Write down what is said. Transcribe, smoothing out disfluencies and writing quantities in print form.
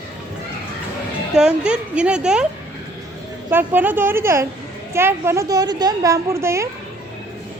Döndün. Yine dön. Bak bana doğru dön. Gel bana doğru dön. Ben buradayım.